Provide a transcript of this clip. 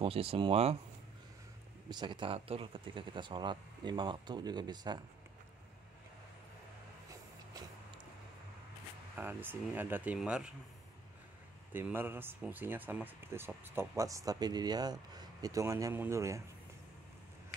Fungsi semua bisa kita atur ketika kita sholat 5 waktu juga bisa. Nah, di sini ada timer. Timer fungsinya sama seperti stopwatch, tapi dia hitungannya mundur ya.